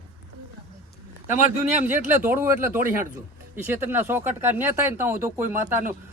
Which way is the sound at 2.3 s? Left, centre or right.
Centre.